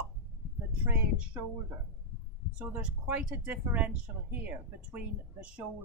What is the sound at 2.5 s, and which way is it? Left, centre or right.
Speech, right.